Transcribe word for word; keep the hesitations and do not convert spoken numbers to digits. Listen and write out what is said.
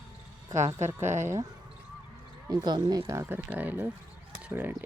కాకరకాయ ఇంకా ఉన్నాయి కాకరకాయలు చూడండి.